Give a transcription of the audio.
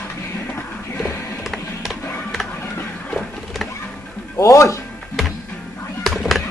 โอ้ย